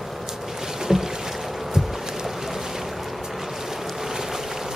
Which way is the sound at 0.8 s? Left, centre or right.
Centre.